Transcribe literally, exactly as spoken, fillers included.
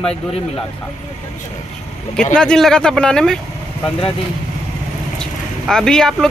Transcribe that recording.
मजदूरी मिला था। कितना दिन लगा था बनाने में? पंद्रह दिन। अभी आप लोग।